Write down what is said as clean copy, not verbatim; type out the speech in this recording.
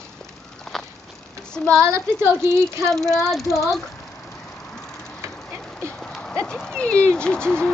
Smile at the doggy, camera, dog. That's.